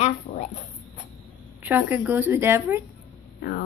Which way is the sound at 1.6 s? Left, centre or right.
Centre.